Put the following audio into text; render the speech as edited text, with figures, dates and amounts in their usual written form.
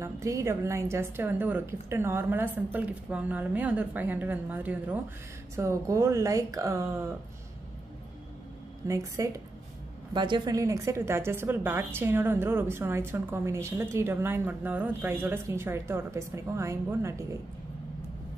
399 just வந்து ஒரு gift, நார்மலாக சிம்பிள் கிஃப்ட் வாங்கினாலுமே வந்து ஒரு 500 அந்த மாதிரி வந்துடும். So gold like neck set, budget friendly neck set with adjustable back செயினோட வந்துடும். Ruby stone white stone காம்பினேஷனில் 399 மட்டும் தான் வரும். ப்ரைஸோட ஸ்க்ரீன்ஷாட் எடுத்து ஆர்டர் ப்ளேஸ் பண்ணிக்கோங்க. ஐம்போன் நட்டிகை.